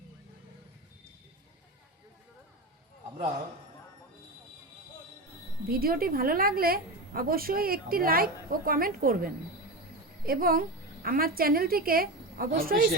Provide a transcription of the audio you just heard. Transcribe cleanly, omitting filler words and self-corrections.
আমরা ভিডিওটি ভালো লাগলে অবশ্যই একটি লাইক ও কমেন্ট করবেন এবং আমার চ্যানেলটিকে অবশ্যই।